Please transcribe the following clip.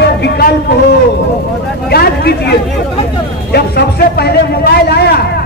विकल्प हो। याद कीजिए, जब सबसे पहले मोबाइल आया।